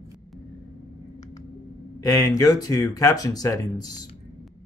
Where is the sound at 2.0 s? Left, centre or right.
Centre.